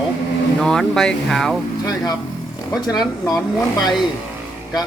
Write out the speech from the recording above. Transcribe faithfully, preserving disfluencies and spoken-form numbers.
หนอนใบขาว ใช่ครับ เพราะฉะนั้นหนอนม้วนใบ กับ